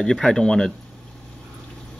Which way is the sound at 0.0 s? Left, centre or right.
Centre.